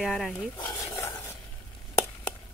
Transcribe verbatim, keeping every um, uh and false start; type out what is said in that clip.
तयार आहे.